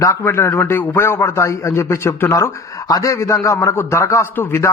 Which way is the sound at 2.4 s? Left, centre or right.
Left.